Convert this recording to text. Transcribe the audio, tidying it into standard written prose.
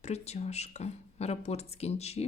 Протяжка. Рапорт скінчився.